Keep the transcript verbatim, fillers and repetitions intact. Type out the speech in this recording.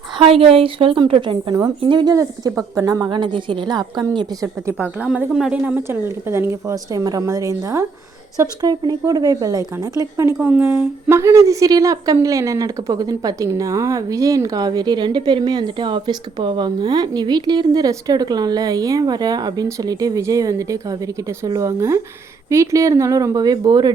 Hi guys, welcome to Trend பண்ணுவோம். இந்த வீடியோவில் இதை பற்றி பார்க்க போனால் மகாநதி serial upcoming episode பற்றி பார்க்கலாம். அதுக்கு முன்னாடி நம்ம சேனலுக்கு இப்போ நீங்கள் ஃபர்ஸ்ட் டைம் வர மாதிரி இருந்தால் சப்ஸ்கிரைப் பண்ணி கூடவே பெல் ஐக்கானை கிளிக் பண்ணிக்கோங்க. மகாநதி சீரியல் அப்கமிங்கில் என்ன நடக்க போகுதுன்னு பார்த்தீங்கன்னா, விஜய் அண்ட் காவேரி ரெண்டு பேருமே வந்துட்டு ஆஃபீஸ்க்கு போவாங்க. நீ வீட்லேயே இருந்து ரெஸ்ட் எடுக்கலாம்ல, ஏன் வர அப்படின்னு சொல்லிட்டு விஜய் வந்துட்டு காவேரி கிட்ட சொல்லுவாங்க. வீட்லேயே இருந்தாலும் ரொம்பவே போர்.